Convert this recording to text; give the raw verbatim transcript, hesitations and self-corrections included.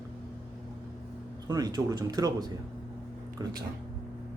손을 이쪽으로 좀 틀어보세요. 그렇죠.